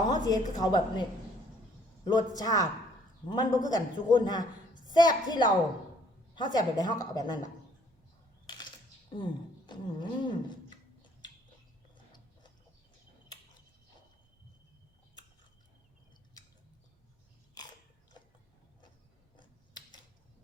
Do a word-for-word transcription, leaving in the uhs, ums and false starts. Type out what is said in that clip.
เฮาสิเฮ็ดคือเขาแบบนี้ รสชาติ มันบ่คือกันทุกคนนะแซ่บที่เรา เฮาแซ่บแบบใดเฮาก็เอาแบบนั้นล่ะ อืมอืม